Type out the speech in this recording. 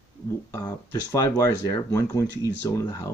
There's 5 wires there, one going to each zone of the house.